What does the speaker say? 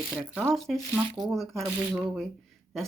Прекрасний смаколик гарбузовий.